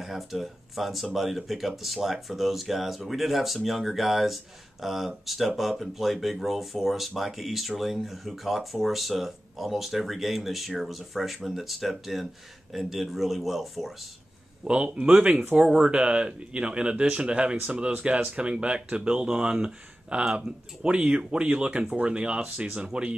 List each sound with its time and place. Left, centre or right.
0.0 s speech: centre
14.7 s speech: centre